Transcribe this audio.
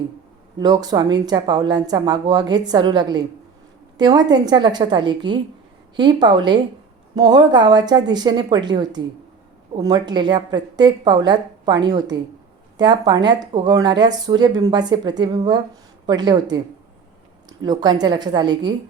लोक स्वामींच्या पावलांचा मागोवा घेत चालू लागले. तेव्हा त्यांच्या लक्षात आले की ही पावले मोहोळ गावाच्या दिशेने पडली होती. उमटलेल्या प्रत्येक पावलात पाणी होते. त्या पाण्यात उगवणाऱ्या सूर्यबिंबाचे प्रतिबिंब पडले होते. लोकांच्या लक्षात आले की.